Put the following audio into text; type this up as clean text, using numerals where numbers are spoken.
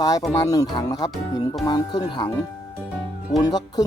รายประมาณ1ถังนะครับ หินประมาณครึ่งถัง ปูนสักครึ่ง